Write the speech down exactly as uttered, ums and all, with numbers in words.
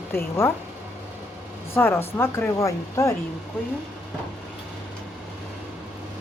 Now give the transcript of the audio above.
Тила. Зараз накриваю тарілкою.